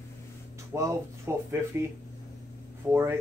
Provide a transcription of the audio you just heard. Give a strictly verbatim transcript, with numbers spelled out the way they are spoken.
twelve, twelve fifty for it.